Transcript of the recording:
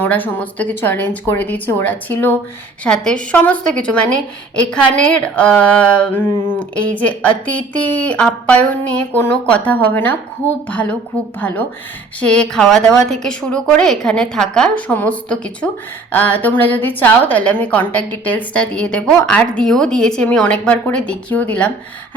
ওরা সমস্ত কিছু অ্যারেঞ্জ করে দিয়েছে, ওরা ছিল সাথে সমস্ত কিছু। মানে এখানের এই যে অতিথি আপ্যায়ন নিয়ে কোনো কথা হবে না, খুব ভালো, খুব ভালো। সে খাওয়া দাওয়া থেকে শুরু করে এখানে থাকা সমস্ত কিছু। তোমরা যদি চাও তাহলে আমি কন্ট্যাক্ট ডিটেলসটা দিয়ে দেবো, আর দিয়েও দিয়েছি, আমি অনেকবার করে দেখিয়েও দিলাম।